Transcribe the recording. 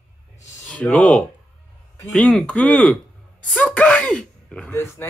白、ピンク、スカイですね。